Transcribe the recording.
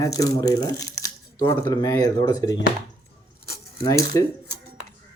மேய்ச்சல் முறையில் தோட்டத்தில் மேயறதோட சரிங்க. நைட்டு.